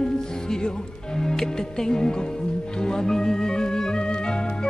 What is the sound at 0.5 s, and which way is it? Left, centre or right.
Speech, left.